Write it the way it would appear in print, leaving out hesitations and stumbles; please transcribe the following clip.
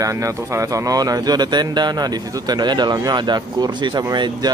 Untuk sana sono. Nah, itu ada tenda. Nah, di situ tendanya dalamnya ada kursi sama meja.